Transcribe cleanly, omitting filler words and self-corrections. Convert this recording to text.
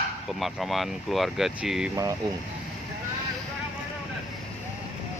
Pemakaman keluarga Cimaung.